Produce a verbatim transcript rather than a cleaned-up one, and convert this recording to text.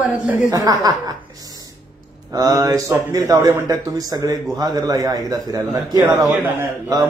परत लगेच. अं, स्वप्नील तावडे म्हणतात, तुम्ही सगळे गुहागरला या एकदा फिरायला. नक्की येणार आहोत. अं,